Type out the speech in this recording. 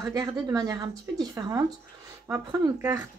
Regarder de manière un petit peu différente. On va prendre une carte.